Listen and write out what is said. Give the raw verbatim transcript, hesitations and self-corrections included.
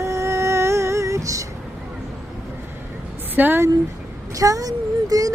Sen kendin.